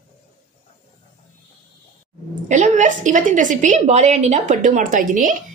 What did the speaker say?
ಎಲ್ಲ ವ್ಯೂವರ್ಸ್, ಇವತ್ತಿನ ರೆಸಿಪಿ ಬಾಳೆಹಣ್ಣಿನ ಪಡ್ಡು ಮಾಡ್ತಾ ಇದ್ದೀನಿ.